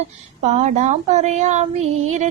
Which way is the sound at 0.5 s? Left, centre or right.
Right.